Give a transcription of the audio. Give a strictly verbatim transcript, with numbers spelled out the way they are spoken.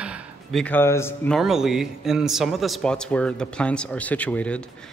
Because normally in some of the spots where the plants are situated,